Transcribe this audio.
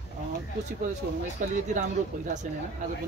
कोशी प्रदेशको यसपालि यति राम्रो भइरहेको छैन होइन। आज पनि।